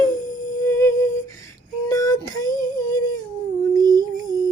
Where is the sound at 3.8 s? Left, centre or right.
Centre.